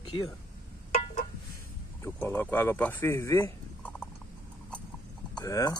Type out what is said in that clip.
Aqui, ó. Eu coloco água para ferver. É.